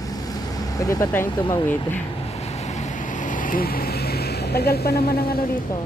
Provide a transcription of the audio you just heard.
Pwede pa tayong tumawid. Matagal pa naman ang ano dito.